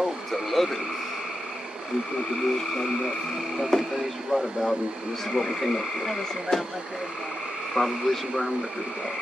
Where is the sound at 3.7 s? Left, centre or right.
Centre.